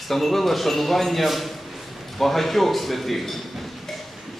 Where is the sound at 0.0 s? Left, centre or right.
Centre.